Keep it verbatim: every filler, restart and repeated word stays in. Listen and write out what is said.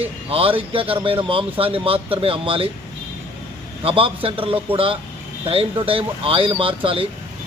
ఆరోగ్యకరమైన మాంసాన్ని మాత్రమే అమ్మాలి. కబాబ్ సెంటర్లో కూడా time to time oil మార్చాలి.